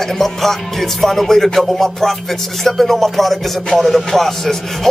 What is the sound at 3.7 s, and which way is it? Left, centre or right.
A man's voice, centre.